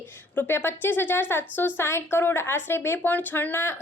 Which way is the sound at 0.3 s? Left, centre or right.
Left.